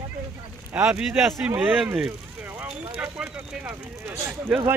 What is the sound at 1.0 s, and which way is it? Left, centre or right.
Speech, centre.